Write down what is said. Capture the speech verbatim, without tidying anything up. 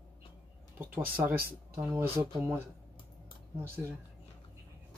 Pour toi, ça reste un oiseau, pour moi, moi c'est.